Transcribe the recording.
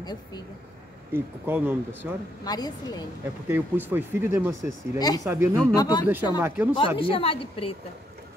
É filha. E qual o nome da senhora? Maria Silene. É porque eu pus foi filho da irmã Cecília. Eu não sabia nem o nome para poder chamar aqui, eu não sabia. Pode me chamar de Preta.